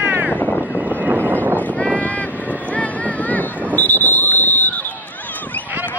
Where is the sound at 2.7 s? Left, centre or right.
Left.